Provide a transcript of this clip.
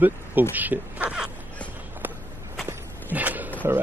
But oh shit. Alright.